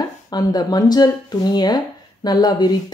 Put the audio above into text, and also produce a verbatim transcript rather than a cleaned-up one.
அந்த மஞ்சள் துணியை நல்லா விரித்து.